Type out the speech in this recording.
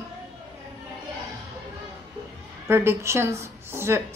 Predictions.